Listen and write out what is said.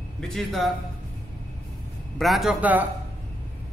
Which is the branch of the